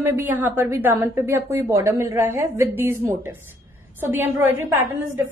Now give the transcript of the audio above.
में भी, यहाँ पर भी दामन पे भी आपको ये बॉर्डर मिल रहा है with these motifs. So the embroidery pattern is different.